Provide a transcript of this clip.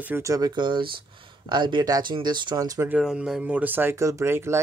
Future, because I'll be attaching this transmitter on my motorcycle brake light.